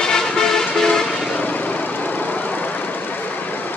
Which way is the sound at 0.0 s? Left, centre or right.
Centre.